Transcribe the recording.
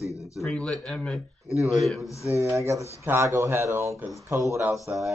Season 2. Pre-lit MA. Anyway, yeah. I got the Chicago hat on because it's cold outside.